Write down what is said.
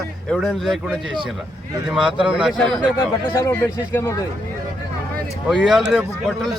Evidence లేకుండా చేసిండ్రా? ఇది మాత్రం నాకు ఇవాళ రేపు బట్టలు.